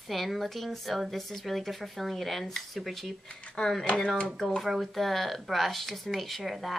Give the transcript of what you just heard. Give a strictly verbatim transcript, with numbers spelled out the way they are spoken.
thin looking, so this is really good for filling it in. It's super cheap. Um, and then I'll go over with the brush just to make sure that